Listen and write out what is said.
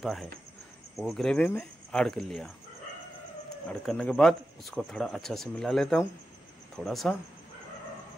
है वो ग्रेवी में ऐड कर लिया। ऐड करने के बाद उसको थोड़ा अच्छा से मिला लेता हूँ थोड़ा सा।